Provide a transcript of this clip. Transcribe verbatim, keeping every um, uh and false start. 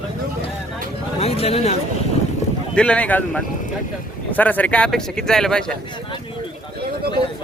मागितलं नाही ना. दिलं नाही का अजून? मला सरासरी काय अपेक्षा, किती जायला पाहिजे?